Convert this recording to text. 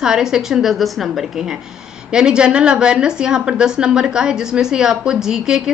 सारे section 10-10 number के हैं। यानी जनरल अवेयरनेस यहाँ पर 10 नंबर का है, जिसमें से आपको जीके के